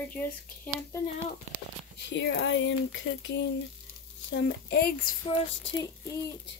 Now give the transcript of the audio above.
Just camping out. Here I am cooking some eggs for us to eat.